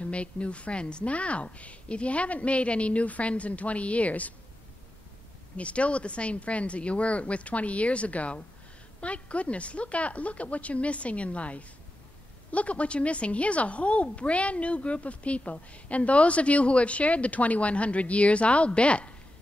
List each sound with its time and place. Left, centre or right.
0.0 s a woman's voice: left
1.1 s a woman's voice: left
5.6 s a woman's voice: left